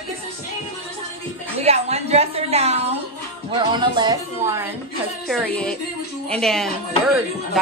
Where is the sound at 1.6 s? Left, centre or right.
Centre.